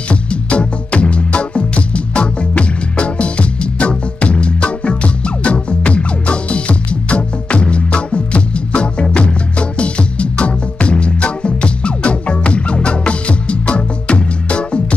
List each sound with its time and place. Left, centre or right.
0.1 s music: left